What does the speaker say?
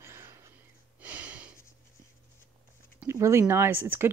Really nice. It's good.